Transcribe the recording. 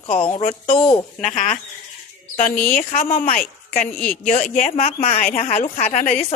ของรถตู้นะคะ ตอนนี้เข้ามาใหม่กันอีกเยอะแยะมากมายนะคะ ลูกค้าท่านใดที่ส